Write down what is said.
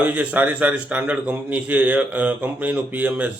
આવી જે સારી સારી સ્ટાન્ડર્ડ કંપની છે એ કંપનીનું પીએમએસ.